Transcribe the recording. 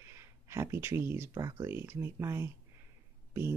Happy Trees broccoli to make my being.